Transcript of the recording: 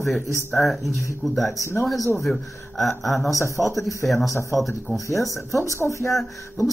Estar em dificuldade, se não resolver a nossa falta de fé, a nossa falta de confiança, vamos confiar, vamos.